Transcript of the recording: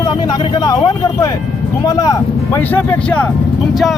आम्ही नागरिकांना आवाहन करतोय, तुम्हाला पैशापेक्षा तुमच्या